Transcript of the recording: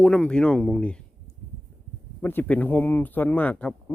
นำพี่น้องหม่องนี้ มันสิเป็นฮ่มส่วนมากครับ